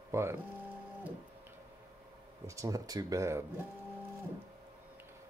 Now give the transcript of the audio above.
But that's not too bad.